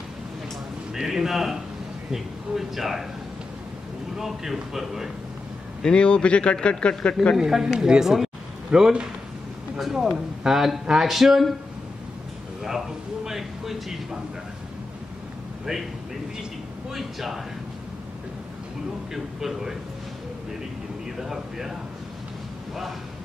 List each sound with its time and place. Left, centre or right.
0.9 s a man's voice: centre
4.2 s a man's voice: centre
5.9 s a man's voice: left
7.3 s a man's voice: centre
12.6 s a man's voice: centre
16.9 s speech: centre
19.1 s a man's voice: centre
21.2 s a man's voice: centre